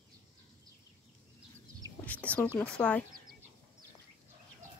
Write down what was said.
Watch, this one's gonna fly.